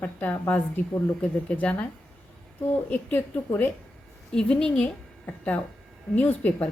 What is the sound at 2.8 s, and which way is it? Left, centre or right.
Speech, left.